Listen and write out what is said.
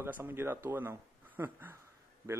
Gastar muito dinheiro à toa não. Beleza?